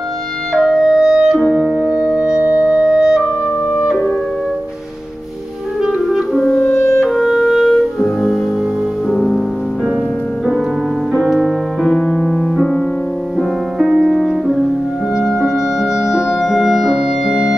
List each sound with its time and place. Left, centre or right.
0.5 s clarinet: centre
1.5 s music: centre
5.8 s clarinet: centre
6.7 s music: left
7.1 s music: centre
11.2 s music: centre
11.8 s music: centre